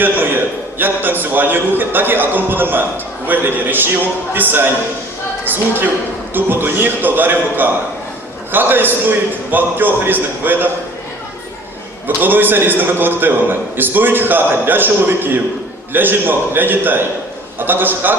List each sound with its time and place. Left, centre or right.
0.0 s a man's voice: right
12.0 s a man's voice: right